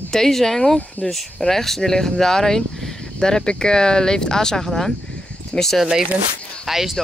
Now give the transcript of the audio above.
Deze hengel, dus rechts, die ligt daarheen. Daar heb ik levend aas aan gedaan. Tenminste, levend. Hij is dood.